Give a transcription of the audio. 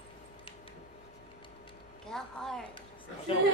Get hard.